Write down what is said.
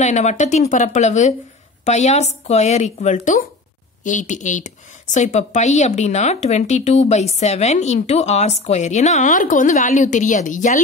என்ன? வட்டத்தின் பரப்பளவு pi r square equal to 88. So இப்போ பை அப்படின்னா 22/7 into r square. ஏன்னா ஆருக்கு வந்து வேல்யூ தெரியாது. எல்.